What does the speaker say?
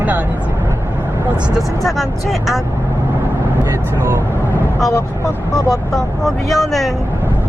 장난 아니지. 아, 진짜 승차감 최악. 얘 들어. 아, 맞다. 아, 미안해.